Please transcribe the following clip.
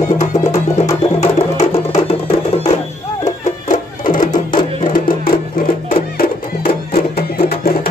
(no speech)